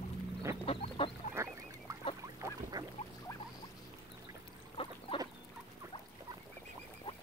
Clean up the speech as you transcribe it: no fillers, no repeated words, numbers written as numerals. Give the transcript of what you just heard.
(no speech)